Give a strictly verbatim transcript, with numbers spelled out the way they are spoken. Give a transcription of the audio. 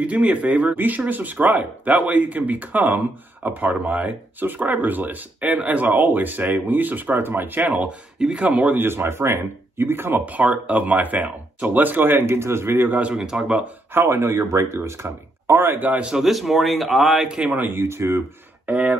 You do me a favor, be sure to subscribe. That way you can become a part of my subscribers list. And as I always say, when you subscribe to my channel, you become more than just my friend, you become a part of my fam. So let's go ahead and get into this video, guys, so we can talk about how I know your breakthrough is coming. All right, guys, so this morning I came on a YouTube and